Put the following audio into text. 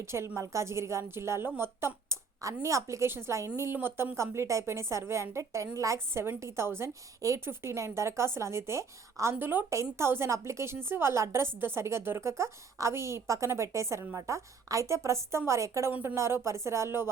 మేడ్చల్, మల్కాజిగిరి కానీ జిల్లాల్లో మొత్తం అన్ని అప్లికేషన్స్లో ఎన్ని ఇల్లు మొత్తం కంప్లీట్ అయిపోయినాయి సర్వే అంటే 10,70,859 దరఖాస్తులు అందితే అందులో 10,000 అప్లికేషన్స్ వాళ్ళ అడ్రస్ సరిగా దొరకక అవి పక్కన పెట్టేశారనమాట. అయితే ప్రస్తుతం వారు ఎక్కడ ఉంటున్నారో పరిసరాల్లో.